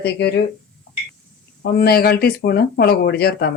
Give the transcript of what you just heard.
ഒരു 1.25 ടീസ്പൂണ് മുളക് പൊടി ചേർത്താൽ മതി.